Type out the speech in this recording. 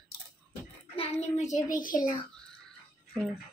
नानी मुझे भी खिलाओ।